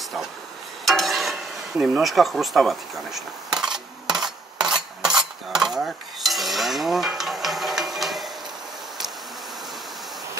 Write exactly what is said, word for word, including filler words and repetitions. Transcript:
Стал. Немножко хрустоватый, конечно. Так, в сторону.